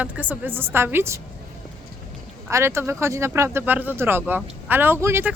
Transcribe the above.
Sobie zostawić. Ale to wychodzi naprawdę bardzo drogo. Ale ogólnie tak.